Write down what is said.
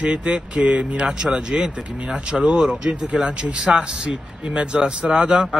Che minaccia la gente, che minaccia loro, gente che lancia i sassi in mezzo alla strada.